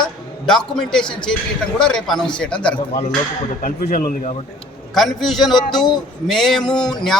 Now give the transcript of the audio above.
Documentation చేపించడం కూడా రేపు అనౌన్స్ చేయడం జరుగుతుంది. వాళ్ళ లోపు కొంచెం కన్ఫ్యూజన్ ఉంది కాబట్టి. కన్ఫ్యూజన్ వద్దు. మేము.